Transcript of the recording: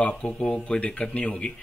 आपको कोई दिक्कत नहीं होगी।